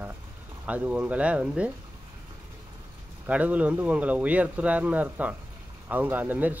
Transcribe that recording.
அது உங்களை வந்து கடவுள் வந்து உங்களை உயர்த்துறாருன்னு அர்த்தம். அவங்க அந்தமாரி.